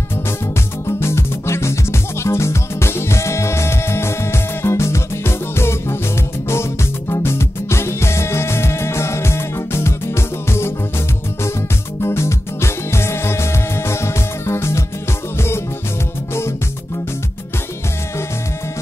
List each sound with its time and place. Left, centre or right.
0.8 s music: left
12.0 s music: left